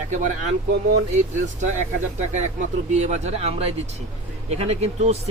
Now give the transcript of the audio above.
একেবারে আনকমন এই ড্রেসটা 1000 টাকা একমাত্র বিয়ে বাজারে আমরাই দিচ্ছি। এখানে কিন্তু।